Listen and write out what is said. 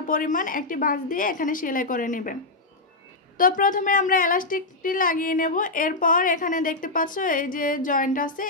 পরিমাণ একটি ভাঁজ দিয়ে এখানে সেলাই করে নেবেন। তো প্রথমে আমরা এলাস্টিকটি লাগিয়ে নেব। এরপর এখানে দেখতে পাচ্ছ এই যে জয়েন্ট আছে,